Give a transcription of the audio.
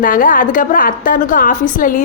அதுக்கப்புறம் அத்தானுக்கும் ஆஃபீஸில் லீவ்.